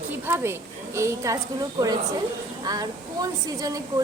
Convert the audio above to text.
কিভাবে এই কাজগুলো করেছেন আর কোন সিজনে।